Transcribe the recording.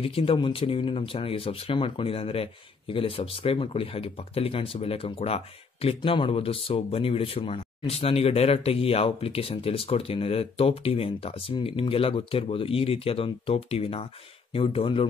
ಇದಕ್ಕಿಂತ ಮುಂಚೆ ನೀವು ಇನ್ನೂ ನಮ್ಮ ಚಾನಲ್ಗೆ ಸಬ್ಸ್ಕ್ರೈಬ್ ಮಾಡ್ಕೊಂಡಿಲ್ಲ ಅಂದರೆ ಈಗಲೇ ಸಬ್ಸ್ಕ್ರೈಬ್ ಮಾಡ್ಕೊಳ್ಳಿ, ಹಾಗೆ ಪಕ್ಕದಲ್ಲಿ ಕಾಣಿಸೋ ಬೆಲ್ ಐಕಾನ್ ಕೂಡ ಕ್ಲಿಕ್ನ ಮಾಡ್ಬೋದು. ಸೊ ಬನ್ನಿ ವಿಡಿಯೋ ಶುರು ಮಾಡೋಣ. ಫ್ರೆಂಡ್ಸ್, ನಾನೀಗ ಡೈರೆಕ್ಟಾಗಿ ಯಾವ ಅಪ್ಲಿಕೇಶನ್ ತಿಳಿಸ್ಕೊಡ್ತೀನಿ ಅಂದರೆ ತೋಪ್ ಟಿವಿ ಅಂತ. ನಿಮಗೆಲ್ಲ ಗೊತ್ತಿರ್ಬೋದು. ಈ ರೀತಿಯಾದ ಒಂದು ತೋಪ್ ಟಿವಿನ ನೀವು ಡೌನ್ಲೋಡ್.